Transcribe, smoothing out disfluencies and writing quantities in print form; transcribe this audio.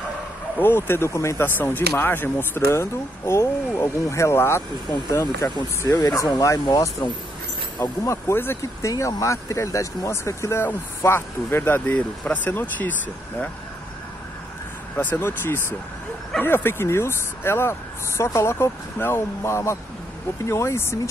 Ou ter documentação de imagem mostrando, ou algum relato contando o que aconteceu, e eles vão lá e mostram alguma coisa que tenha materialidade, que mostra que aquilo é um fato verdadeiro, para ser notícia, né? Para ser notícia. E a fake news, ela só coloca, né, opiniões.